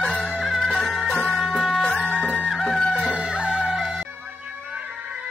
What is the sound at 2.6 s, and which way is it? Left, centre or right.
Music, centre.